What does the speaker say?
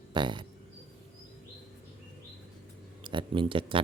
8 แอดมินจะกัน